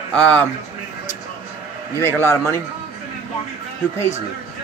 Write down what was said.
You make a lot of money? Yeah. Who pays you?